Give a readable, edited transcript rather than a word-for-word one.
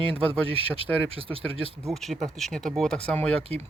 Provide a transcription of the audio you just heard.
2,24 przy 142, czyli praktycznie to było tak samo jak i